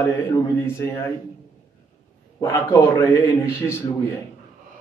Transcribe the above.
Inuu midaysan yahay waxaa ka horeeya in heshiis lagu yahay.